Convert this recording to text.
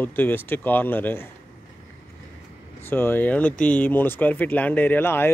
South west corner. So 703 square feet land ஏரியாவில்.